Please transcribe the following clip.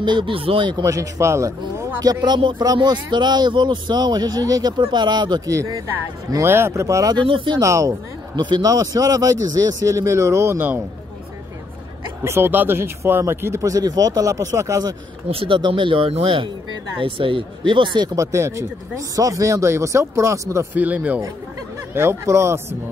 Meio bizonho, como a gente fala. Bom, que é para mostrar a evolução. A gente ninguém que é preparado aqui. Verdade. Não é? Preparado no final. Né? No final a senhora vai dizer se ele melhorou ou não. Com certeza. O soldado a gente forma aqui, depois ele volta lá para sua casa um cidadão melhor, não é? Sim, verdade. É isso aí. E você, combatente? Oi, tudo bem? Só vendo aí, você é o próximo da fila, hein, meu? É o próximo.